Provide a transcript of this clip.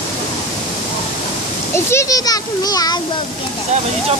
If you do that to me, I will get it. Sam, are you jumping?